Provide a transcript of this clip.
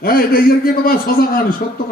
হ্যাঁ, এটা ইয়ার্কি নয়, সচা কাহানি, সত্য।